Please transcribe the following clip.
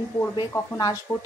পড়বে, কখন আসবো।